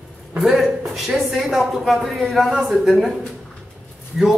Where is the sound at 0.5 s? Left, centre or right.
Centre.